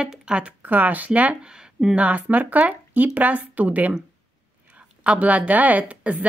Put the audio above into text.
От кашля, насморка и простуды. Обладает